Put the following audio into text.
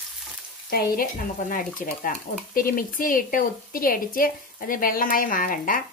തൈര് നമുക്കൊന്ന് അടിച്ച് വെക്കാം. ഒത്തിരി മിക്സിയിലിട്ട് ഒത്തിരി അടിച്ച് അത് വെള്ളമയമാകണ്ട.